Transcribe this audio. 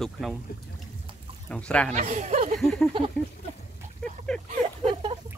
ទុកក្នុងស្រះហ្នឹង។